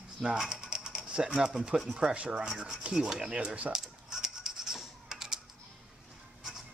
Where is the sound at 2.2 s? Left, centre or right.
Right.